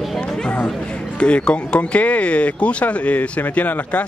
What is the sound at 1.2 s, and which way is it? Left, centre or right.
Speech, left.